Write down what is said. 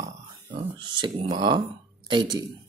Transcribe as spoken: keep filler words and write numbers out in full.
နော် sigma eighty.